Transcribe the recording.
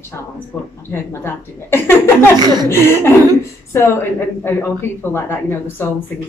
Charles, but I'd heard my dad do it. So, or people like that, you know, the soul singers.